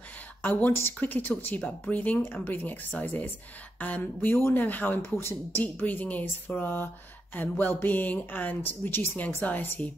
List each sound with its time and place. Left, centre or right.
0.4 s speech: left